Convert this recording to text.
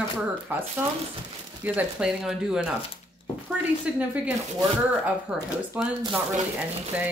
For her customs, because I'm planning on doing a pretty significant order of her Houseblends. Not really anything.